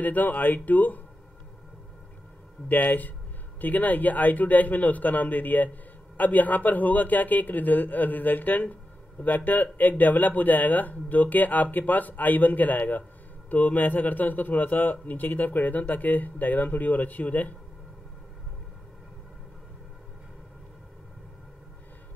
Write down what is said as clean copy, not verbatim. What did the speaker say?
देता हूँ I2 dash, ठीक है ना, ये I2 dash मैंने उसका नाम दे दिया है। अब यहाँ पर होगा क्या कि एक रिजल्टेंट वेक्टर एक डेवलप हो जाएगा जो कि आपके पास I1 कहलाएगा। तो मैं ऐसा करता हूँ, इसको थोड़ा सा नीचे की तरफ कर देता हूँ ताकि डायग्राम थोड़ी और अच्छी हो जाए।